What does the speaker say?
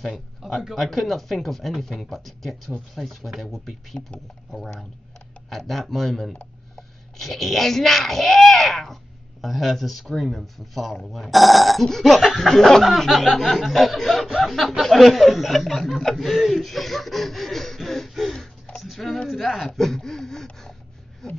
I could not think of anything but to get to a place where there would be people around. At that moment, she is not here! I heard her screaming from far away. Since when on earth did that happen?